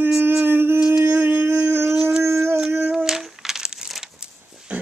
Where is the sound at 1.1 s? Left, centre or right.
Right.